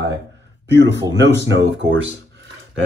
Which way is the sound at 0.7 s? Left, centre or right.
Right.